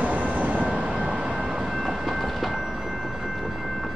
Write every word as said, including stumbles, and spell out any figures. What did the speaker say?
(no speech)